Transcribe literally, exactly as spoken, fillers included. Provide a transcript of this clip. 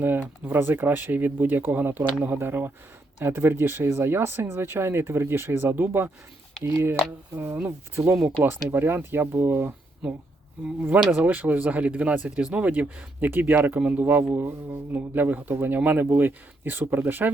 В рази кращий від будь-якого натурального дерева. Е, Твердіший за ясень, звичайний, твердіший за дуба. І е, ну, в цілому класний варіант. Я б, ну, в мене залишилось взагалі дванадцять різновидів, які б я рекомендував, е, ну, для виготовлення. У мене були і супердешеві.